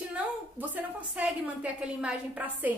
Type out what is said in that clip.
Você não consegue manter aquela imagem para sempre.